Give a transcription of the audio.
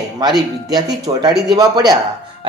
મારી વિદ્યાથી ચોંટાડી દેવા પડ્યા.